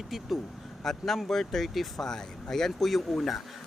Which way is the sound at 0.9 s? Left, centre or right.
Centre.